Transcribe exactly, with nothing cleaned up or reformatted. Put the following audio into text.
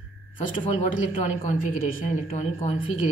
First of all, what electronic configuration? Electronic configuration.